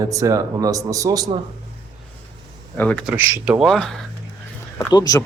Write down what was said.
Це у нас насосна, електрощитова. А тут вже